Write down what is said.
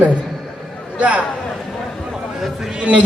Udah.